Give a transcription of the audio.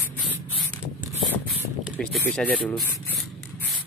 Tipis-tipis saja dulu.